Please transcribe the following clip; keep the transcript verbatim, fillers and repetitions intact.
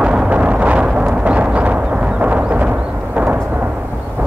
(no speech)